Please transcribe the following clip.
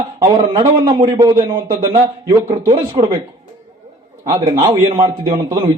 ಅವರ ನಡವನ್ನ ಮುರಿಬಹುದು ಎನ್ನುವಂಥದ್ದನ್ನ ಯುವಕರು ತೋರಿಸ್ಕೊಡ್ಬೇಕು. ಆದ್ರೆ ನಾವು ಏನ್ ಮಾಡ್ತಿದ್ದೇವೆ ಅನ್ನೋದನ್ನು.